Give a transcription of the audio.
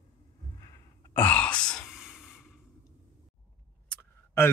Arse.